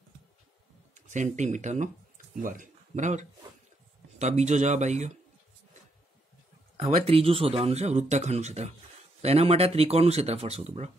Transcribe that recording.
સેન્ટીમીટરનો વર્ગ, બરાબર? તો આ બીજો જવાબ આવી ગયો. હવે ત્રીજું શોધવાનું છે વૃત્તખંડનું ક્ષેત્રફળ. તો એના માટે આ ત્રિકોણનું ક્ષેત્રફળ શોધવું, બરાબર?